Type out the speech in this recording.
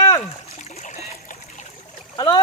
Halo.